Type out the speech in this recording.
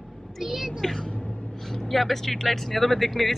यहाँ पे street lights नहीं है तो मैं दिख नहीं रही।